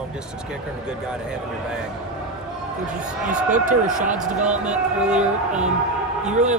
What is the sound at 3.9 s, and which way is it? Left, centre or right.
Speech, centre.